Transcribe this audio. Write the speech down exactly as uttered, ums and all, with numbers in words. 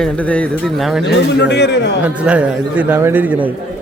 കഴിഞ്ഞിട്ട് ദേ ഇത് തിന്നാൻ വേണ്ടി, മനസ്സിലായ? ഇത് തിന്നാൻ വേണ്ടി ഇരിക്കണത്.